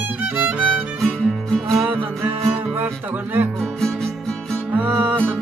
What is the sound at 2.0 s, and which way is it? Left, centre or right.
Music, right.